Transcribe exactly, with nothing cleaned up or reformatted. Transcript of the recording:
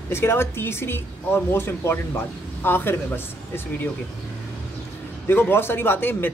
इसके अलावा तीसरी और मोस्ट इम्पॉर्टेंट बात आखिर में बस इस वीडियो के, देखो बहुत सारी बातें।